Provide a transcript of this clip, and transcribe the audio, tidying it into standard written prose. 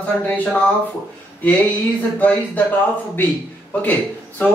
Concentration of A is twice that of B. Okay, so